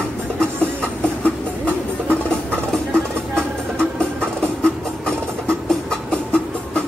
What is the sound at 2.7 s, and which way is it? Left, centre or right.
Music, centre.